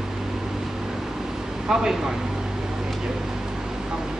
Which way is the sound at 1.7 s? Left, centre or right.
Centre.